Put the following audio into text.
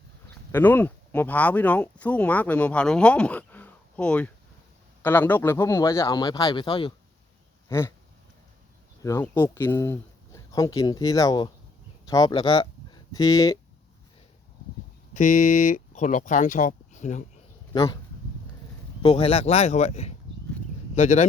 แต่นู่นมะพร้าวพี่น้องสูงมากเลยมะพร้าวน้ำหอม โอ้ย กำลังดกเลย ผมว่าจะเอาไม้ไผ่ไปซ้อยอยู่ เฮ้ พี่น้องปลูกกินของกินที่เรา ชอบแล้วก็ ที่คนรอบข้างชอบพี่น้องเนาะ ปลูกให้หลากหลายเข้าไว้ เราจะได้